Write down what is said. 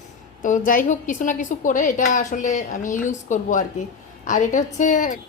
তো যাই হোক, কিছু না কিছু করে এটা আসলে আমি ইউজ করব আর কি। আর এটা হচ্ছে।